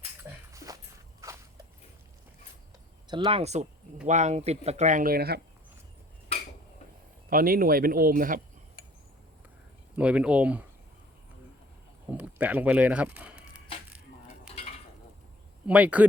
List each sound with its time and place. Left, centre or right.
0.5 s a sound: centre
1.2 s walk: centre
3.1 s speech: centre; by 5.4 s right
7.3 s speech: right
9.9 s speech: centre
12.0 s a sound: centre
15.6 s speech: centre